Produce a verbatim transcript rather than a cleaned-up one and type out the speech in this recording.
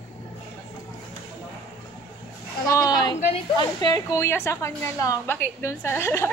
Wala pa akong ganito. Unfair kuya sa kanya lang. Bakit dun sa